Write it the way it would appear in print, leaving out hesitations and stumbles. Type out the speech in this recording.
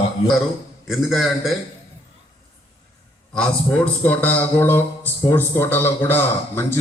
గారు ఎందుకంటే ఆ స్పోర్ట్స్ కోటాలో కూడా మంచి.